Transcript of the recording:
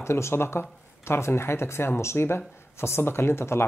له صدقة، تعرف إن حياتك فيها مصيبة، فالصدقة اللي أنت طلعتها.